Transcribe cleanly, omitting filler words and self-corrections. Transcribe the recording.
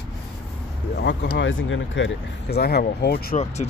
The alcohol isn't gonna cut it because I have a whole truck to